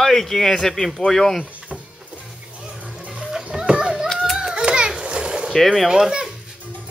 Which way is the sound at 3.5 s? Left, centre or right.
Right.